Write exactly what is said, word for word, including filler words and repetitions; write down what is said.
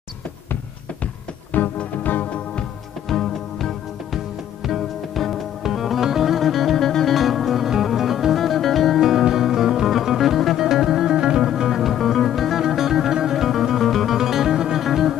(no speech)